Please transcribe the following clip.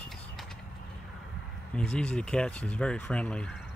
And he's easy to catch. He's very friendly.